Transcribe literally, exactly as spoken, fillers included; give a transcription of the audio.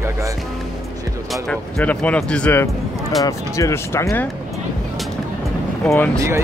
Ja, geil. Steht total drauf. Ich hatte davor noch diese äh, frittierte Stange. Und Mega.